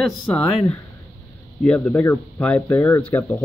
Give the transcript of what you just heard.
This side, you have the bigger pipe there. It's got the